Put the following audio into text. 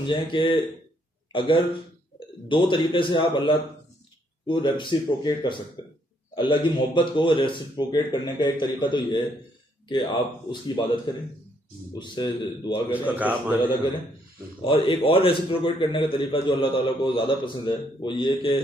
समझें कि अगर दो तरीके से आप अल्लाह को रेसिप्रोकेट कर सकते हैं, अल्लाह की मोहब्बत को रेसिप्रोकेट करने का एक तरीका तो ये है कि आप उसकी इबादत करें, उससे दुआ करें, उसका अदा करें। और एक और रेसिप्रोकेट करने का तरीका जो अल्लाह ताला को ज़्यादा पसंद है वो ये कि।